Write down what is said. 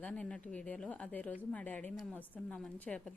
నిన్నటి వీడియోలో అదే రోజు మా డాడీ మేము వస్తున్నామని చేపలు.